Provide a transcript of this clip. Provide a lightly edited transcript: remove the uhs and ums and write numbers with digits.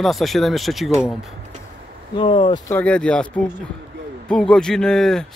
14:07 jest trzeci gołąb. No, jest tragedia. Z pół godziny.